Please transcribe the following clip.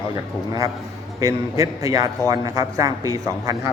เอาจากถุงนะครับ เป็นเพชรพยาธรนะครับ สร้างปี